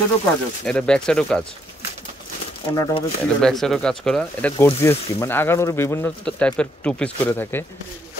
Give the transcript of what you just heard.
কাজ আছে। এটা ব্যাক সাইডেও কাজ। ওনাটা হবে। এটা ব্যাক সাইডেও কাজ করা। এটা গর্জিয়াস কি, মানে আগানোর বিভিন্ন টাইপের টু পিস করে থাকে।